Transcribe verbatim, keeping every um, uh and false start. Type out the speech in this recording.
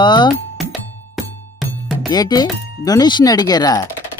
ఏంటి డొనేషన్ అడిగారా?